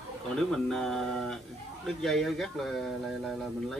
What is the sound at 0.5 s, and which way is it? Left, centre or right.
Speech, centre.